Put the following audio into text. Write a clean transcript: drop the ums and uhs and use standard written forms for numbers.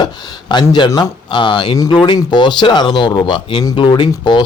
അഞ്ചെണ്ണം including post 600 രൂപ. Including.